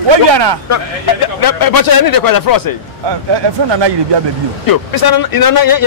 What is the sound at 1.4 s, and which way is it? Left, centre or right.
Speech, left.